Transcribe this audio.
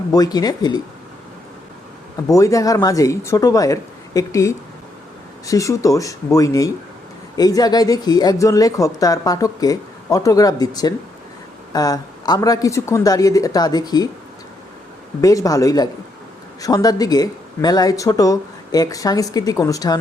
বই কিনে ফেলি। বই দেখার মাঝেই ছোটো ভাইয়ের একটি শিশুতোষ বই নেই। এই জায়গায় দেখি একজন লেখক তার পাঠককে অটোগ্রাফ দিচ্ছেন। আমরা কিছুক্ষণ দাঁড়িয়ে তা দেখি, বেশ ভালোই লাগে। সন্ধ্যার দিকে মেলায় ছোট এক সাংস্কৃতিক অনুষ্ঠান।